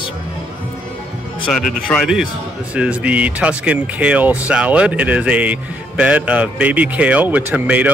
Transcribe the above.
Excited to try these. This is the Tuscan kale salad. It is a bed of baby kale with tomato.